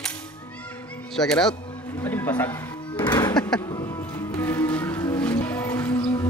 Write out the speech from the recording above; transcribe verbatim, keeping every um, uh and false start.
Check it out. Ano yung basag?